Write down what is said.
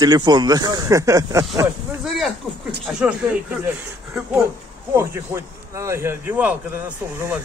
Телефон, да? На зарядку включи. А что ж ты, блядь, когти хоть на ноги одевал, когда на стол залазил?